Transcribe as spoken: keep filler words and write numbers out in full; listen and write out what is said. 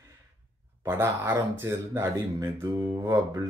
படம் ஆரம்பிச்சதுலேருந்து அப்படியே மெதுவாக பில்ட்.